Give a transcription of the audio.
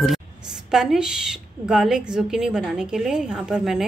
Spanish garlic zucchini बनाने के लिए यहाँ पर मैंने